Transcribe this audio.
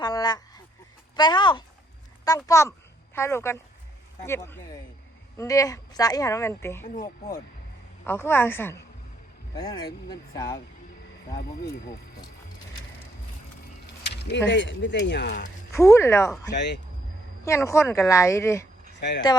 พันละ ไปเฮาตั้งป้อมถ่ายรูปกัน หยิบ เด้สระอีหันว่าแม่นติ มันหกโพด เอาคือวางสั่น ไปทางไหนมันสาบ่มีหกมีแต่หญ้า พูดแล้ว ใส่ เฮียนคนก็หลายเด้ ใส่ล่ะ แต่